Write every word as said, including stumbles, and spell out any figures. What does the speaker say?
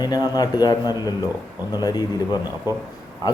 ആ നാട്ടുകാരനല്ലല്ലോ എന്നുള്ള രീതിയിൽ പറഞ്ഞു. അപ്പോൾ.